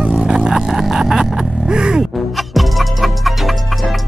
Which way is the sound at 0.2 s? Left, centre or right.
Centre.